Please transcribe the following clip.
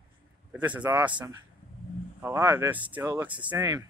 But this is awesome. A lot of this still looks the same.